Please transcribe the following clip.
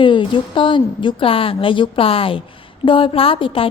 คือยุคต้น ยุคกลาง และยุคปลาย โดยพระปิตา